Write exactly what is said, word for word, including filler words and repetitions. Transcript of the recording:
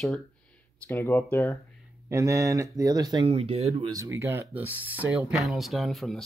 It's gonna go up there. And then the other thing we did was we got the sail panels done from the